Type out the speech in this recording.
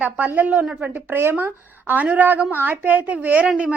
పల్లెల్లో ఉన్నటువంటి ప్రేమ, అనురాగం, ఆప్యాయత వేరండి.